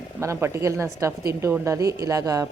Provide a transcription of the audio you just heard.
మనం పట్టుకెళ్ళిన స్టఫ్ తింటూ ఉండాలి. ఇలాగా.